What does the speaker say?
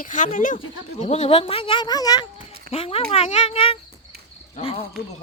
ครับเร็วๆ ไปเบิ่ง ไปเบิ่ง มายาย มาย่าง ย่างมา มาย่าง ย่าง เอา คือบ่